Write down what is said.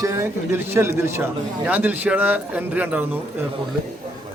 ദിൽഷ അല്ലേ, ദിൽഷ. ഞാൻ ദിൽഷയുടെ എൻട്രി കണ്ടായിരുന്നു എയർപോർട്ടിൽ.